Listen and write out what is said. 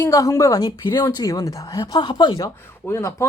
과 흥벌간이 비례원칙에 위반된다. 합헌이죠. 5년 합헌.